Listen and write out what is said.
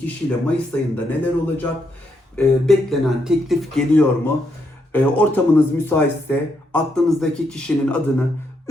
Kişiyle Mayıs ayında neler olacak? Beklenen teklif geliyor mu? Ortamınız müsaitse aklınızdaki kişinin adını